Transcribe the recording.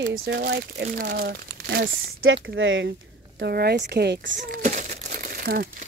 They're like in a stick thing. The rice cakes. Huh.